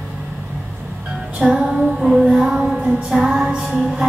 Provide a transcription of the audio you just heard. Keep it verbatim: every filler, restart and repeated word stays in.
这无聊的假期还。